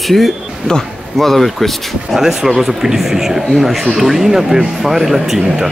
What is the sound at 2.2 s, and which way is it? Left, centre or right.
Speech, centre.